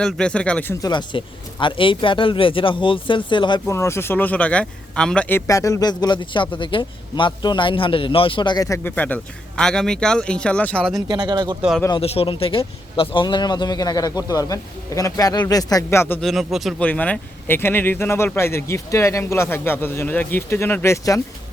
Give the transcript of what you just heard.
ড্রেসের কালেকশন চলে আসছে। আর এই প্যাটেল ড্রেস যেটা হোলসেল সেল হয় 1500-1600 টাকায়, আমরা এই প্যাটেল ড্রেসগুলো দিচ্ছি আপনাদেরকে মাত্র 900, 900 টাকায় থাকবে প্যাটেল। আগামীকাল ইনশাল্লাহ সারাদিন কেনাকাটা করতে পারবেন আমাদের শোরুম থেকে, প্লাস অনলাইনের মাধ্যমে কেনাকাটা করতে পারবেন। এখানে প্যাটেল ড্রেস থাকবে আপনাদের জন্য প্রচুর পরিমাণে। এখানে রিজনেবল প্রাইসের গিফটের আইটেমগুলো থাকবে আপনাদের জন্য, যারা গিফটের জন্য ড্রেস চান।